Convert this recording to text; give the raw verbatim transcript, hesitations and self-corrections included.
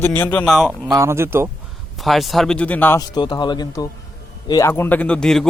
যদি নিয়ন্ত্রণ না না আনা যেত, ফায়ার সার্ভিস যদি না আসতো, তাহলে কিন্তু এই আগুনটা কিন্তু দীর্ঘ।